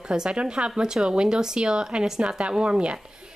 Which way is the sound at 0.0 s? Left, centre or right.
Right.